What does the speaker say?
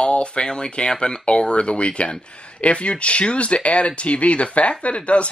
All family camping over the weekend. If you choose to add a TV, the fact that it does